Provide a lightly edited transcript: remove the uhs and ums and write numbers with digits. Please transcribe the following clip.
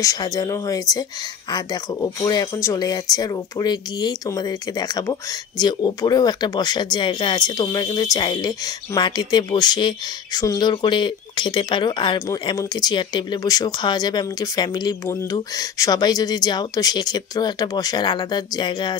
সাজানো হয়েছে। আর দেখো ওপরে এখন চলে যাচ্ছে, আর ওপরে গিয়েই তোমাদেরকে দেখাবো যে ওপরেও একটা বসার জায়গা আছে। তোমরা কিন্তু চাইলে মাটিতে বসে সুন্দর করে খেতে পারো, আর এমনকি চেয়ার টেবিলে বসেও খাওয়া যাবে, এমনকি ফ্যামিলি বন্ধু সবাই যদি যাও তো সেক্ষেত্রেও একটা বসার আলাদা জায়গা।